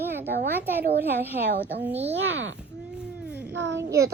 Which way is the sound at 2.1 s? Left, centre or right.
Right.